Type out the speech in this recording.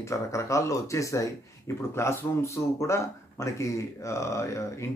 ఇట్లా రకరకాల్లో వచ్చేసాయి. ఇప్పుడు క్లాస్ రూమ్స్ కూడా మనకి.